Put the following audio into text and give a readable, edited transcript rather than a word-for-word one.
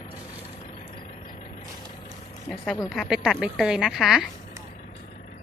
เดี๋ยวสาวบึงพาไปตัดใบเตยนะคะ